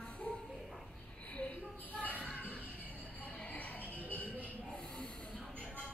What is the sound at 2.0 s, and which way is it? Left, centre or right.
Basketball bounce, left.